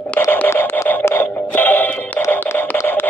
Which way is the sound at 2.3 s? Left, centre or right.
Left.